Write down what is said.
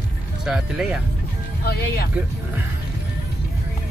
Sa Ate Lea. Oh, yeah.